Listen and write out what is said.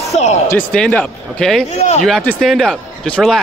Just stand up, okay? You have to stand up. Just relax.